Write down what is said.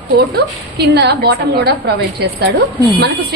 Coat, కింద bottom కూడా provide చేస్తాడు మనకు.